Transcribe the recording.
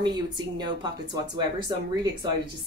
You would see no pockets whatsoever, so I'm really excited to